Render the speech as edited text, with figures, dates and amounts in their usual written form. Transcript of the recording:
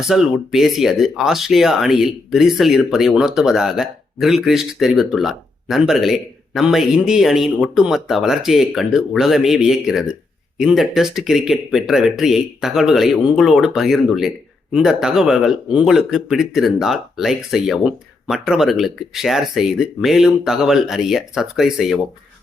Hazlewood பேசியது Australia அணியில் விரிசல் இருப்பதை உணர்த்துவதாக கில்கிறிஸ்ட் தெரிவித்துள்ளார். நண்பர்களே, நம்ம இந்திய அணியின் ஒட்டுமொத்த வளர்ச்சியைக் கண்டு உலகமே வியக்கிறது. இந்த டெஸ்ட் கிரிக்கெட் பெற்ற வெற்றியை தகவல்களை உங்களோடு பகிர்ந்துள்ளேன். இந்த தகவல்கள் உங்களுக்கு பிடித்திருந்தால் லைக் செய்யவும், மற்றவர்களுக்கு ஷேர் செய்து மேலும் தகவல் அறிய சப்ஸ்கிரைப் செய்யவும்.